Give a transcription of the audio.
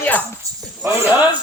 అవునా?